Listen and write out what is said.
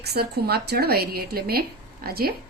સરખું માપ જળવાઈ રહે એટલે મેં આજે.